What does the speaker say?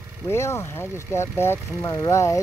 Well, I just got back from my ride.